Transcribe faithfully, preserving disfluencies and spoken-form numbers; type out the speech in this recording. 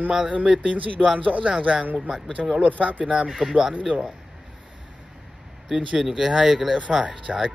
Mê tín dị đoan rõ ràng ràng một mạch, mà trong đó luật pháp Việt Nam cấm đoán những điều đó. Tuyên truyền những cái hay, cái lẽ phải, chả ai.